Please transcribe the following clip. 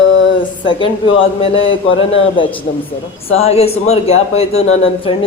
Second PU ಆದಮೇಲೆ corona batch ನಮ್ಮ sir. So ಹಾಗೆ ಸುಮಾರು ಗ್ಯಾಪ್ ಆಯಿತು. ನಾನು ನನ್ನ ಫ್ರೆಂಡ್.